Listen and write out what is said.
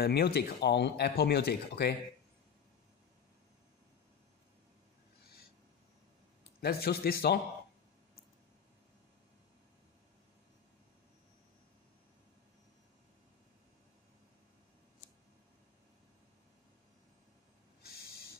Music on Apple Music, okay? Let's choose this song.